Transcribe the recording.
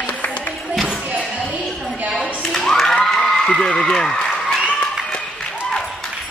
In second place, we have Ellie from Galaxy. She did it again.